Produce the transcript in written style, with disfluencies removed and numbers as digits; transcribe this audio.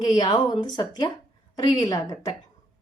ಯಾವ ಒಂದು ಸತ್ಯ ರಿವೀಲ್ ಆಗುತ್ತೆ.